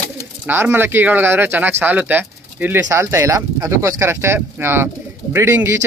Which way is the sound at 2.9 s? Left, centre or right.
Right.